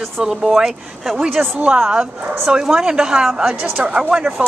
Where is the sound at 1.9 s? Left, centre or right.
Centre.